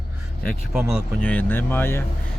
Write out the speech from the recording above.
Ніяких помилок по ньому немає.